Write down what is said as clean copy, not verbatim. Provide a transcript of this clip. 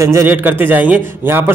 Add करते जाएंगे। यहाँ पर।